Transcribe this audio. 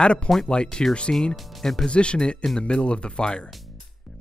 Add a point light to your scene and position it in the middle of the fire.